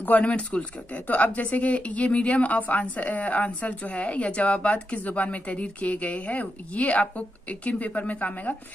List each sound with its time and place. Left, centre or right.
0.0 s speech: left